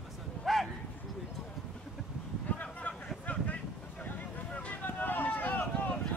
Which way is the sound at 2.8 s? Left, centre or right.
Left.